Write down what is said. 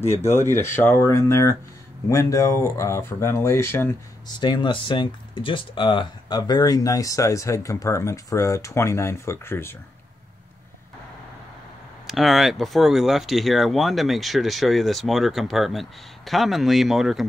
The ability to shower in there, window for ventilation, stainless sink, just a very nice size head compartment for a 29-foot cruiser. All right, before we left you here, I wanted to make sure to show you this motor compartment. Commonly, motor